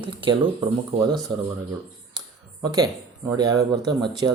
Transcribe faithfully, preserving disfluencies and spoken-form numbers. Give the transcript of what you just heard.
ಕೆಲವು ಪ್ರಮುಖವಾದ ಸರೋವರಗಳು. ಓಕೆ, ನೋಡಿ, ಯಾವ್ಯಾವ ಬರ್ತವೆ? ಮಚ್ಯಾಲ್.